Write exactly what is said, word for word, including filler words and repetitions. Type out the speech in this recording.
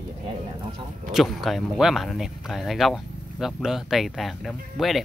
Chục cây một quá mạnh anh em, cây thấy gốc không? Gốc đơ tày tàn đóng quá đẹp.